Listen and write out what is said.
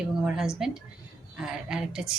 এবং আমার হাজব্যান্ড আর আরেকটা।